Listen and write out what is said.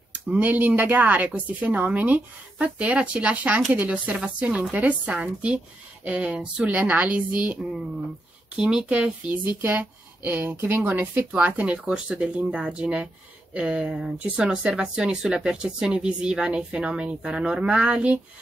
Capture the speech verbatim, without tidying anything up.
Nell'indagare questi fenomeni, Pattera ci lascia anche delle osservazioni interessanti eh, sulle analisi mh, chimiche, fisiche, eh, che vengono effettuate nel corso dell'indagine. Eh, ci sono osservazioni sulla percezione visiva nei fenomeni paranormali,